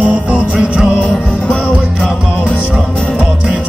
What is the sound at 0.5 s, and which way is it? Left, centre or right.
Music, centre.